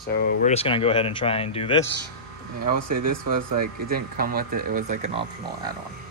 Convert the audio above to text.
So we're just gonna go ahead and try and do this. Yeah, I will say this was like, it didn't come with it, it was like an optional add-on.